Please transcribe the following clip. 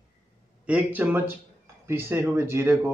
1 चम्मच पीसे हुए जीरे को।